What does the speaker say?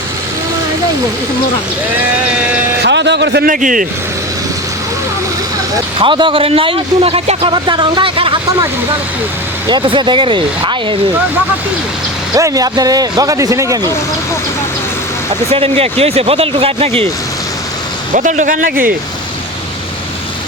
খাওয়া দাওয়া করছেন নাকি? খাওয়া দাওয়া করেন নাই? এত সে দেখে রে, হাই হে রে। এই আমি আপনারে বকা দিছি নাকি আমি? আপনি সেদিন কি হয়েছে? বোতল টুকাত নাকি? বোতল টুকান নাকি?